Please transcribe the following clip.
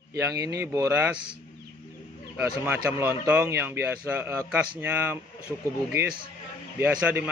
Yang ini boras, semacam lontong yang biasa khasnya suku Bugis, biasa